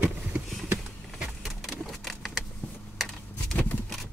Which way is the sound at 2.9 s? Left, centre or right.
Centre.